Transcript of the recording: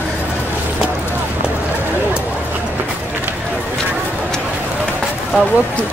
Wek.